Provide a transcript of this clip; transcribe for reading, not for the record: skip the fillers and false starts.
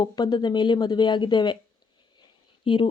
ಒಪ್ಪಂದದ ಮೇಲೆ ಮದುವೆಯಾಗಿದ್ದೇವೆ. ಇರು.